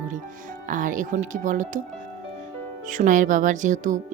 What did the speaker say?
আর এখন কি বলো তো, সোনাইয়ের বাবার যেহেতু